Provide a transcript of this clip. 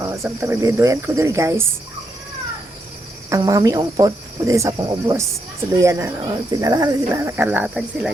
Oh, samtang nagduyan ko diri, guys. Ang mga miong pod diri sa akong ubos sa duyanan. Oh, sila nakalatag sila.